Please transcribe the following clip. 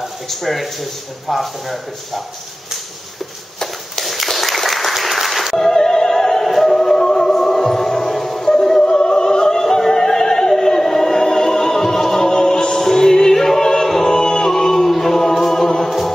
Experiences in past America's Cup.